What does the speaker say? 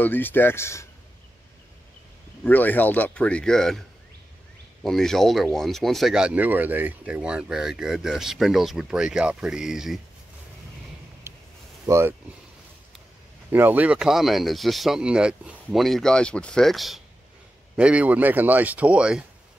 These decks really held up pretty good on these older ones. Once they got newer, they weren't very good. The spindles would break out pretty easy. But, you know, leave a comment. Is this something that one of you guys would fix? Maybe it would make a nice toy.